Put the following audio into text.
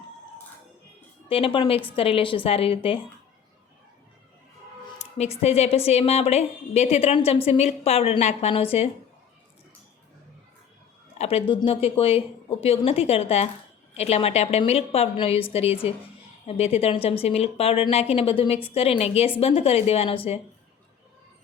તેને પણ મિક્સ કરી લઈશું સારી રીતે. મિક્સ થઈ જાય પછી એમાં આપણે 2થી 3 ચમચી મિલ્ક પાવડર નાખવાનો છે. આપણે દૂધનો કે કોઈ ઉપયોગ નથી કરતા, એટલા માટે આપણે મિલ્ક પાવડરનો યુઝ કરીએ છીએ. 2થી 3 ચમચી મિલ્ક પાવડર નાખીને બધું મિક્સ કરીને ગેસ બંધ કરી દેવાનો છે.